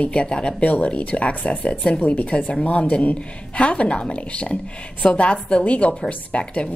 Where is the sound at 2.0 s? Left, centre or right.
Left.